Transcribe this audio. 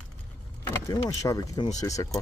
Ah, tem uma chave aqui que eu não sei se é